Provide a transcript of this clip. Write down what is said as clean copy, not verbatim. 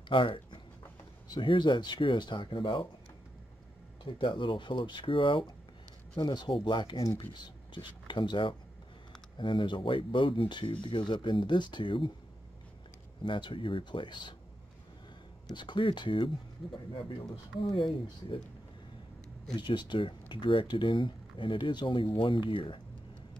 Alright, so here's that screw I was talking about. Take that little Phillips screw out, then this whole black end piece just comes out. And then there's a white Bowden tube that goes up into this tube, and that's what you replace. This clear tube, you might not be able to, oh yeah, you can see it, is just to direct it in, and it is only one gear.